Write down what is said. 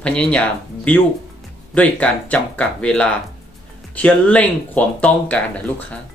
ພະຍາຍາມບິວດ້ວຍການຈຳກັດເວລາ thiab leej ຄວາມຕ້ອງການ ntawm lub qhab.